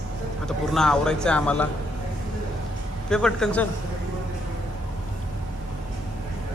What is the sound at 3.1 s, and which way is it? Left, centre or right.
Speech, centre.